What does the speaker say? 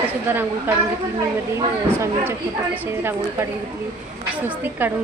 सुद्धा रांगोळी काढून घेतली मी मध्ये, स्वामींच्या फोटो कसे रांगोळी काढून घेतली, स्वस्तिक काढून.